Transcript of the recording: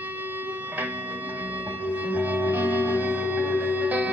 (no speech)